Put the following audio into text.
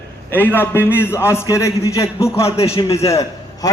Ey Rabbimiz, askere gidecek bu kardeşimize.